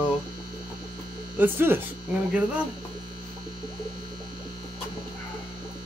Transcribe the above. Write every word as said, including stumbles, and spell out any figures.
Let's do this. I'm gonna get it on.